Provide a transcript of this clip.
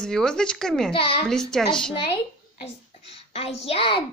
Звездочками? Да. Блестящими. А я.